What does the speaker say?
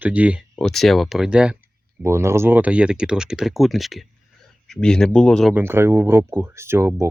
Тоді отсєва пройде, бо на розворотах є такі трошки трикутнички. Щоб їх не було, зробимо краєву обробку з цього боку.